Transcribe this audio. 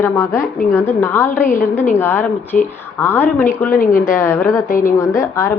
நேரமாக நீங்கள் வந்து 4:30லிருந்து நீங்கள் ஆரம்பித்து 6 மணிக்குள்ளே நீங்கள் இந்த விரதத்தை நீங்கள் வந்து.